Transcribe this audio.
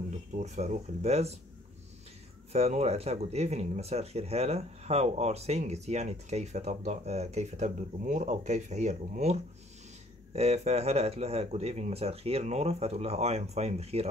الدكتور فاروق الباز. فنورة قالت لها good evening، مساء الخير هالة. How are things؟ يعني كيف تبدو الأمور أو كيف هي الأمور. فهالة قالت لها good evening، مساء الخير نورة. فهتقول لها I am fine، بخير.